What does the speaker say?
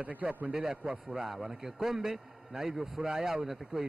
Inatakiwa kuendelea kuwa furaha, wana kikombe na hivyo furaha yao inatakiwa.